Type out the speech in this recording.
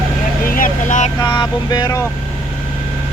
Ingat, ingat sa lahat ng mga bombero.